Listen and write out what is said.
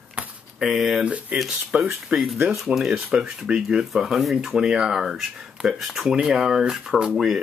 And it's supposed to be, this one is supposed to be good for 120 hours. That's 20 hours per wick.